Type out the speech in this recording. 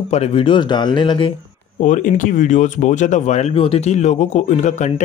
पर वीडियोस डालने लगे और इनकी वीडियोस बहुत ज़्यादा वायरल भी होती थी। लोगों को इनका कंटेंट।